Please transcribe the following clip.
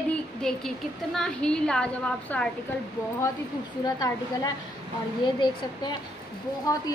देखिए कितना ही लाजवाब सा आर्टिकल, बहुत ही खूबसूरत आर्टिकल है। और ये देख सकते हैं बहुत ही।